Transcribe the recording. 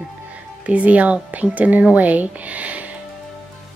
Busy all painting it away.